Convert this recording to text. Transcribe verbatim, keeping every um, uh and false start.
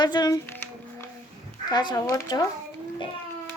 좀 다 접었죠? 네.